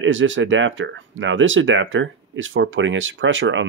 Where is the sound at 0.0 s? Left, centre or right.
Right.